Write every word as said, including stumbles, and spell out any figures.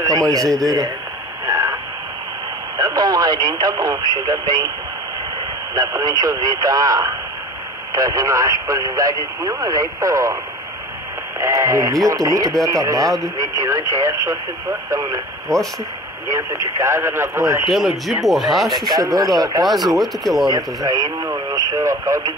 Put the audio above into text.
Tamanhozinho dele. É. Ah, tá bom, o radinho tá bom, chega bem. Dá pra gente ouvir, tá trazendo uma rasposidadezinha, mas aí, pô. É, bonito, muito bem acabado. Né? Mediante aí a sua situação, né? Oxe. Dentro de casa, na borracha. Antena de borracha chegando a quase oito quilômetros. Aí no, no seu local de